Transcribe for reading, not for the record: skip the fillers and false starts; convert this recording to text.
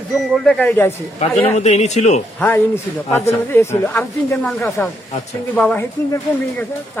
জঙ্গলটা গাড়িটা আছে। পাঁচজনের মধ্যে ইনি ছিল? হ্যাঁ, ইনি ছিল, পাঁচজনের মধ্যে এ ছিল, আর তিনজন মানুষ আছে। কিন্তু বাবা, সেই তিনজন কমে গেছে।